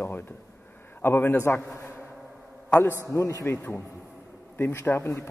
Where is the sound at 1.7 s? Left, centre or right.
Left.